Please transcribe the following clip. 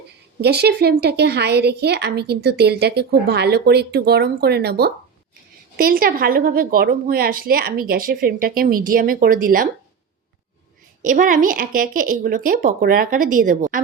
গ্যাসের ফ্লেমটাকে হাই রেখে আমি কিন্তু তেলটাকে খুব ভালো করে একটু গরম করে নেব। তেলটা ভালোভাবে গরম হয়ে আসলে আমি গ্যাসের ফ্লেমটাকে মিডিয়ামে করে দিলাম। এবার আমি একে একে এগুলোকে পকোড়ার আকারে দিয়ে দেবো।